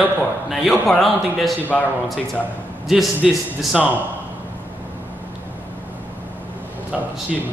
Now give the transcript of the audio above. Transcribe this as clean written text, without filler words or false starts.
Your part. Now your part, I don't think that shit viral on TikTok. Just the song. Talking shit, man.